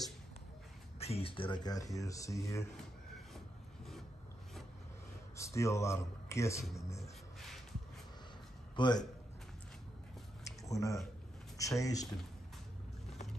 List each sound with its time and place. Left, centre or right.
0.9 s speech: left
3.3 s rub: centre
5.4 s speech: centre
8.7 s a man's voice: centre
10.4 s a sound: centre
11.5 s speech: centre